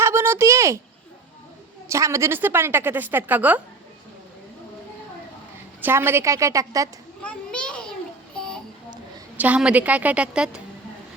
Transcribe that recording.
चहा बनवतीये? चहामध्ये नुसतं पाणी टाकत असतात का ग? चहामध्ये काय काय टाकतात? चहामध्ये काय काय टाकतात?